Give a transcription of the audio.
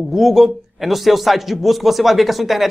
Google, no seu site de busca, você vai ver que a sua internet